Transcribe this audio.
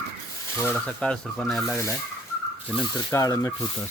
थोडासा काळसरपणा यायला लागला आहे, त्यानंतर काळं मीठ होतं.